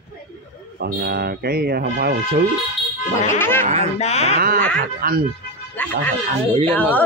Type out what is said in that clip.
Bằng cái không phải bằng sứ, bằng đá thạch anh. Đá thạch anh.